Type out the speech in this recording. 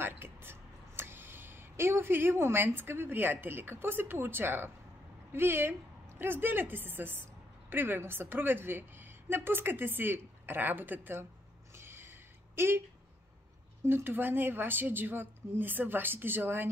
Маркет. И в един момент, скъпи приятели, какво се получава? Вие разделяте се с, примерно, съпругът ви, напускате си работата но това не е вашият живот, не са вашите желания.